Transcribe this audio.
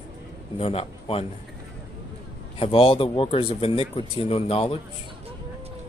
No, not one. Have all the workers of iniquity no knowledge?